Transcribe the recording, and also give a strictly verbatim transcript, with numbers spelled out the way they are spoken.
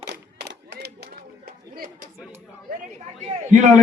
கீழே.